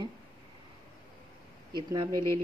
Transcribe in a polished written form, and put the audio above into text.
इतना हमने ले लिया।